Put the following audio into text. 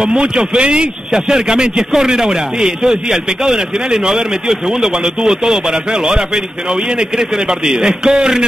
Con mucho Fénix, se acerca Menchi, es córner ahora. Sí, yo decía, el pecado de Nacional es no haber metido el segundo cuando tuvo todo para hacerlo. Ahora Fénix se nos viene, crece en el partido. Es córner.